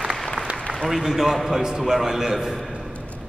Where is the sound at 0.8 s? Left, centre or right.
Centre.